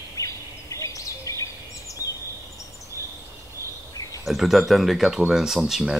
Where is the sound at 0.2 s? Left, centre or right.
Left.